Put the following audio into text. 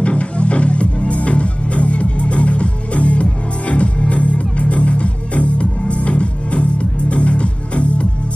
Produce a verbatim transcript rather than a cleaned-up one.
(no speech)